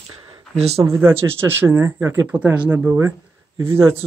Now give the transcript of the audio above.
Zresztą widać jeszcze szyny, jakie potężne były. I widać, co